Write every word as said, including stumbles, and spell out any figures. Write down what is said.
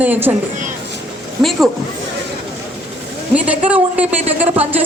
నిర్ణయించండి. మీకు మీ దగ్గర ఉండి మీ దగ్గర పనిచేసే.